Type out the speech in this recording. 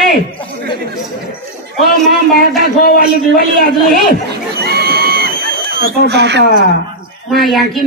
ओ मा बाका खो वाली दिवाली आजली है। तो बाका मा यांकी।